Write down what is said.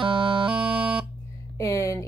In